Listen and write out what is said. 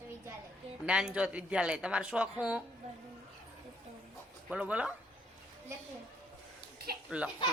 જ્ઞાનજ્યોત વિદ્યાલય. તમારો શોખ હું? બોલો બોલો. લખવું.